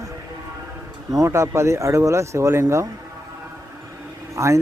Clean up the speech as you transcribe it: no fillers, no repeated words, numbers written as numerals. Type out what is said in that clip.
110 అడుగుల శివలింగం.